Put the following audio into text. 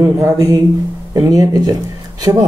هذه منين اجت شباب؟